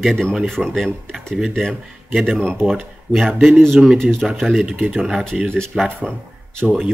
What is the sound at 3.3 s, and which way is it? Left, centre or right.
Speech, right.